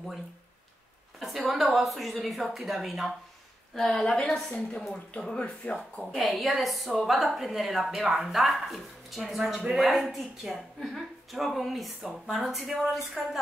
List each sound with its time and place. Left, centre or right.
1.2 s a woman's voice: centre
3.7 s a woman's voice: centre; by 5.8 s left
6.1 s a woman's voice: centre